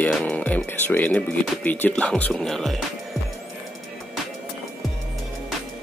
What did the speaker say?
Yang MSW ini begitu pijit langsung nyala ya.